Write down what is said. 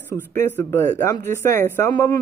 Too expensive, but I'm just saying some of them.